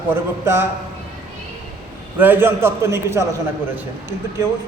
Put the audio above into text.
পরে বক্তা প্রয়োজন তত্ত্ব নিয়ে কিছু আলোচনা করেছেন, কিন্তু কেউ